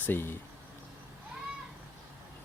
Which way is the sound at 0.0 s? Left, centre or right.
Left.